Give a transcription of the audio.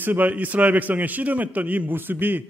이스라엘 백성의 씨름했던 이 모습이.